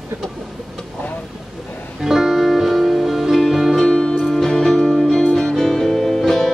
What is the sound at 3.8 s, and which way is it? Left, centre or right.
Music, left.